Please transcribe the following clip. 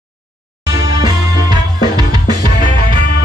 (no speech)